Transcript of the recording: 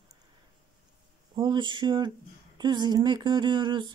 oluşuyor. Düz ilmek örüyoruz.